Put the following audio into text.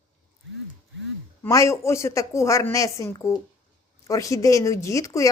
Маю ось отаку гарнесеньку орхідейну дітку.